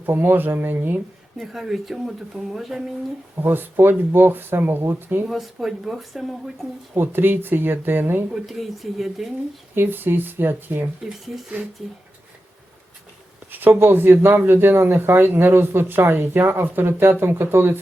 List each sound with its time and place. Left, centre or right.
0.0 s speech: right
1.4 s speech: centre
3.3 s speech: right
5.3 s speech: centre
6.9 s speech: right
8.3 s speech: centre
9.7 s speech: right
13.5 s speech: right